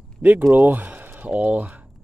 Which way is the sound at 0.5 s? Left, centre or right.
Right.